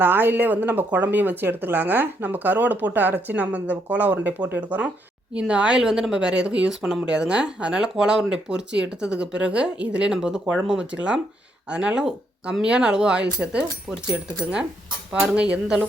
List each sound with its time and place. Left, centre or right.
0.0 s speech: right; by 6.7 s centre
6.7 s speech: centre
7.1 s speech: centre
15.3 s speech: centre